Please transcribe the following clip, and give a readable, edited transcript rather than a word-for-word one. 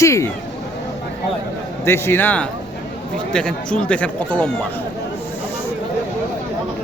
দেশি না? দেখেন চুল দেখেন কত লম্বা।